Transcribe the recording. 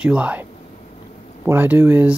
July. What I do is